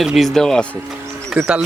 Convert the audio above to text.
বীজ দেওয়া আছে। তাহলে।